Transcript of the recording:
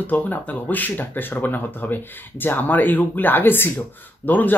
তখন আপনাকে অবশ্যই ডাক্তার শরণাপন্ন হতে হবে যে আমার এই রোগগুলি আগে ছিল। ধরুন যে